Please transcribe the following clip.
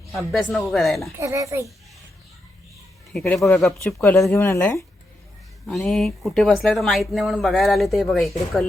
अभ्यास नको करायला. करायचं. इकडे बघा, गपचूप कलर घेऊन आलाय आणि कुठे बसलाय तर माहीत नाही म्हणून बघायला आले. ते बघा इकडे कलर.